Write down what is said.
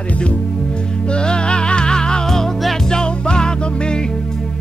Do. Oh, that don't bother me.